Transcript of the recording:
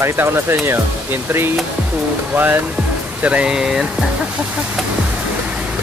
Pakita ko na sa inyo. In 3, 2, 1, tcharan!